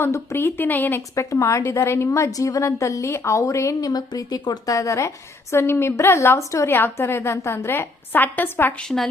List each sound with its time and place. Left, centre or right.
0.0 s speech: left
1.1 s a woman's voice: left
1.7 s a woman's voice: left
3.8 s a woman's voice: left
8.1 s speech: left
8.9 s a woman's voice: centre